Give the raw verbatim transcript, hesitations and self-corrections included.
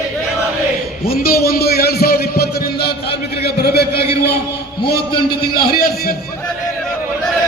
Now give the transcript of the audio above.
ಒಂದು ಒಂದು ಎರಡ್ ಸಾವಿರದ ಇಪ್ಪತ್ತರಿಂದ ಕಾರ್ಮಿಕರಿಗೆ ಬರಬೇಕಾಗಿರುವ ಮೂವತ್ತೆಂಟು ತಿಂಗಳ ಅರಿಯರ್ಸ್.